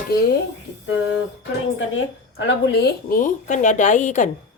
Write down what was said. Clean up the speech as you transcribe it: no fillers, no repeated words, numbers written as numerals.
Okey, kita keringkan dia. Kalau boleh, ni kan ada air kan.